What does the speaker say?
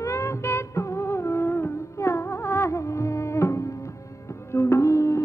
के तू क्या है। तुम्ही।